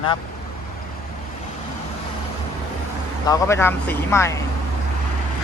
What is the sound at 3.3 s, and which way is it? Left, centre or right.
Speech, centre.